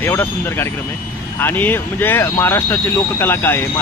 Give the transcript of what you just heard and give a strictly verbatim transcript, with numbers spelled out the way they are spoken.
एवढा सुंदर कार्यक्रम आहे. आणि म्हणजे महाराष्ट्राचे लोककला काय आहे.